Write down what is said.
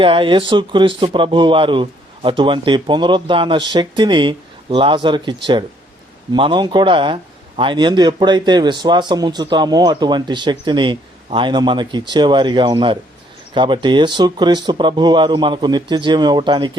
యేసుక్రీస్తు ప్రభు వారు అటువంటి పునరుద్ధాన శక్తిని లాజరుకి ఇచ్చాడు. మనం కూడా ఆయన యందు ఎప్పుడైతే విశ్వాసం ఉంచుతామో అటువంటి శక్తిని ఆయన మనకి ఇచ్చేవారిగా ఉన్నారు. కాబట్టి యేసుక్రీస్తు ప్రభువారు మనకు నిత్య జీవం ఇవ్వటానికి.